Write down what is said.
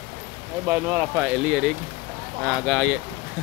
Everybody know how to fight a lady. I gotta get.